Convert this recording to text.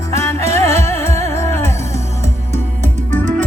ທ່ານເອີຍ.